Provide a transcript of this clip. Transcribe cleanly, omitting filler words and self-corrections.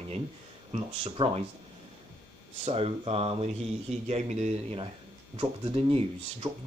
In. I'm not surprised. So when he gave me the, you know, dropped the news, dropped